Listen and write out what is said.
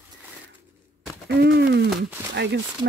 I can smell.